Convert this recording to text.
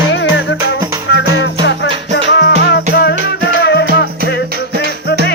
నీ ఎదుట ఉన్నాడు. ప్రపంచమా కళ్ళు తెరవమా, యేసుక్రీస్తు.